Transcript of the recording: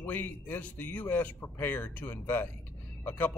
Is the U.S. prepared to invade? A couple